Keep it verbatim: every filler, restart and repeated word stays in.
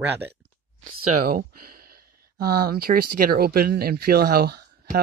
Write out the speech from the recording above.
Rabbit. So, um, I'm curious to get her open and feel how, how